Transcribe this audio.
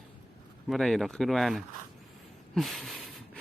บ่ได้ดอกคือว่าน่ะ